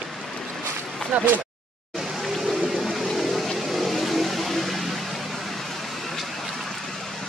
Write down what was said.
那。